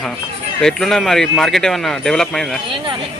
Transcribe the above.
ఎట్లున్నది మరి మార్కెట్? ఏమన్నా డెవలప్ అయిందా? ఏం కాలేదు.